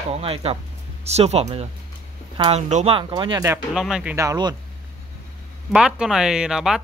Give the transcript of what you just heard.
Có ngay cặp siêu phẩm này rồi. Hàng đấu mạng các bác nhà, đẹp long lanh cành đào luôn. Bát con này là bát.